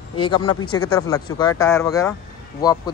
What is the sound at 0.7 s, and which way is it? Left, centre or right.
Speech, left.